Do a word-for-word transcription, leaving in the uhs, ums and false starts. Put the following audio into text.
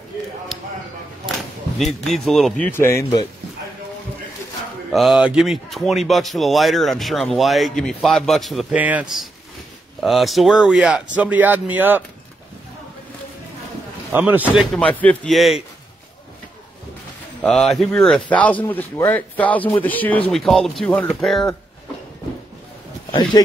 Need, needs a little butane, but uh, give me twenty bucks for the lighter, and I'm sure I'm light. Give me five bucks for the pants. Uh, so where are we at? Somebody adding me up? I'm gonna stick to my fifty-eight. Uh, I think we were a thousand with the right thousand with the shoes, and we called them two hundred a pair. I take.